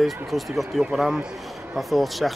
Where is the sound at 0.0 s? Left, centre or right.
Centre.